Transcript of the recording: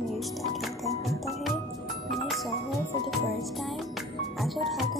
ये रिश्ता क्या कहलाता है. When I saw her for the first time, I thought, how can